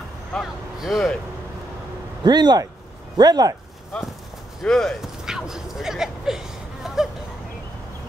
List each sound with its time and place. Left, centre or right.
0.3 s speech: centre
2.2 s speech: right
3.2 s speech: right
4.6 s speech: centre
5.0 s a sound: centre